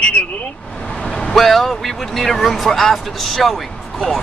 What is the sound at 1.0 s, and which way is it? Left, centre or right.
Vehicle, left.